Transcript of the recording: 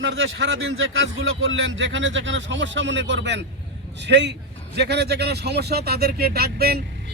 আপনারা যে সারাদিন যে কাজগুলো করলেন, যেখানে যেখানে সমস্যা মনে করবেন, সেই যেখানে যেখানে সমস্যা তাদেরকে ডাকবেন।